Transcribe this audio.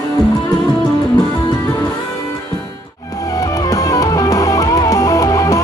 (no speech)